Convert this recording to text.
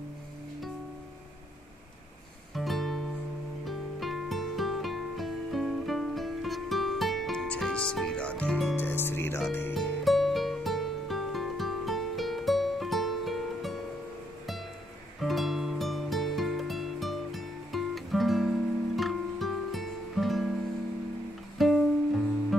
Jai Shri Radhe, Jai Shri Radhe.